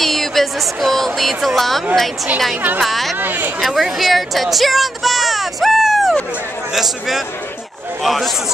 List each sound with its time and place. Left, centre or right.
0.0 s speech: centre
2.8 s a man's voice: centre
3.2 s speech: right
3.6 s a man's voice: centre